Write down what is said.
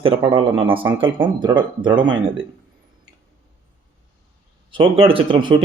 స్థిరపడాలన్న నా సంకల్పం దృఢమైనది. సోగ్గాడు చిత్రం షూటింగ్.